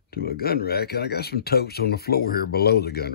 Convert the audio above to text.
to my gun rack, and I got some totes on the floor here below the gun